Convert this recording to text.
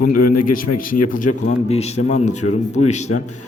Bunun önüne geçmek için yapılacak olan bir işlemi anlatıyorum. Bu işlem